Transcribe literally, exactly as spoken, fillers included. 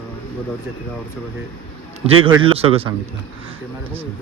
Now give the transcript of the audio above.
गोदावरीच्या तीरावर सगळं हे जे घडलं सगळं सांगितलं. ते म्हणाले हो.